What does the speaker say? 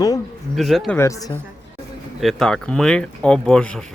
Ну, бюджетна версія. І так, ми.